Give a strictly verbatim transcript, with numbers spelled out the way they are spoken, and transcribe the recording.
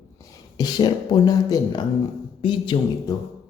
I-share po natin ang video ito.